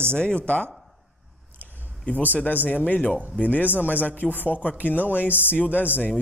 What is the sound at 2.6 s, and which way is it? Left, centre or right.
Speech, left.